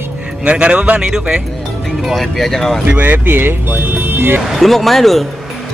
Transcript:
Nggak ada beban hidup ya. Yang penting dibawa happy aja kawan. Dibawa happy ya. Iya. Lu mau kemana, Dul?